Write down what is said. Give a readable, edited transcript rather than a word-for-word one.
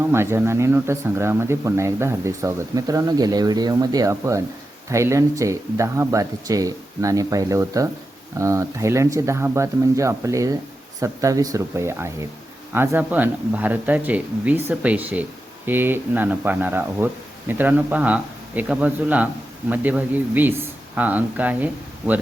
माझ्या नाणे नोटा संग्रहामध्ये पुन्हा एकदा हार्दिक स्वागत. मित्रांनो, गेल्या व्हिडिओमध्ये आपण थायलंडचे 10 बाथचे नाणे पाहिलं होतं. थायलंडचे 10 बाथ म्हणजे आपले 27 रुपये आहेत. आज आपण भारताचे 20 पैसे हे नाणं पाहणार आहोत. मित्रांनो, पहा, एका बाजूला मध्यभागी 20 हा अंक आहे. वर.